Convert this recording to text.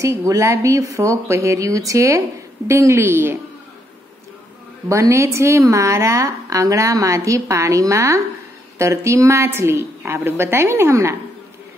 ગુલાબી ફ્રોક પહેર્યું છે ઢીંગલીએ. બને છે મારા આંગણામાંથી પાણીમાં તરતી માછલી. આપણે બતાવી ને હમણાં.